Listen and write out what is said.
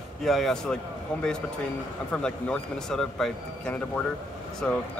Yeah. So like home base between, I'm from like North Minnesota by the Canada border. So.